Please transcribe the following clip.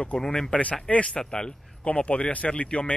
Con una empresa estatal, como podría ser Litiomx